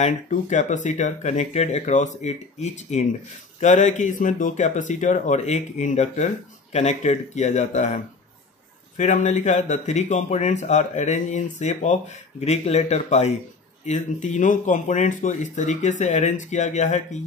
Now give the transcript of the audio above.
And two capacitor connected across it each end. कह रहा है कि इसमें दो कैपेसिटर और एक इंडक्टर कनेक्टेड किया जाता है। फिर हमने लिखा है the three components are arrange in shape of Greek letter pi. इन तीनों कंपोनेंट्स को इस तरीके से अरेंज किया गया है कि।